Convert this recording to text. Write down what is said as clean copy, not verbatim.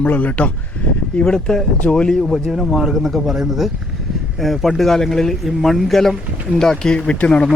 നമ്മളുള്ളത് കേട്ടോ. ഇവിടുത്തെ ജോലി ഉപജീവന മാർഗം എന്നൊക്കെ പറയുന്നത് പണ്ട് കാലങ്ങളിൽ ഈ മൺകലം ഉണ്ടാക്കി വിറ്റ് നടന്ന.